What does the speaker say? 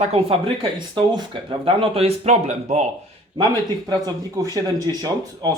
Taką fabrykę i stołówkę, prawda? No to jest problem, bo mamy tych pracowników 70 osób.